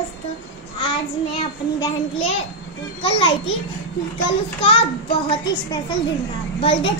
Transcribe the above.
दोस्तों, आज मैं अपनी बहन के लिए कल लाई थी। कल उसका बहुत ही स्पेशल दिन था, बर्थडे।